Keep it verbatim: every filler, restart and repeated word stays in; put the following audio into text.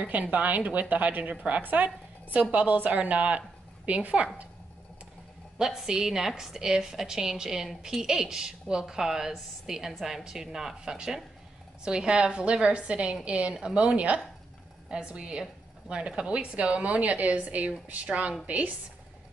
Can bind with the hydrogen peroxide, so bubbles are not being formed. Let's see next if a change in pH will cause the enzyme to not function. So we have liver sitting in ammonia. As we learned a couple weeks ago, ammonia is a strong base.